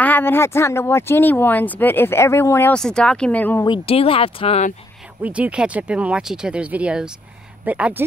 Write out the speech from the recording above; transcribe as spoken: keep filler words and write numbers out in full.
I haven't had time to watch anyone's, but if everyone else is documenting, when we do have time, we do catch up and watch each other's videos. But I just